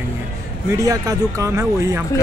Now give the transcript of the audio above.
नहीं है। मीडिया का जो काम है वही हम।